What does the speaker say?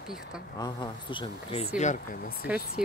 Пихта. Ага, слушай, она такая яркая, насыщенная. Красиво.